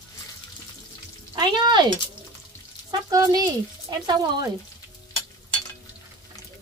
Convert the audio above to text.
Anh ơi, sắp cơm đi, em xong rồi.